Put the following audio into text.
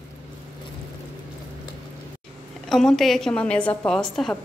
Eu montei aqui uma mesa posta,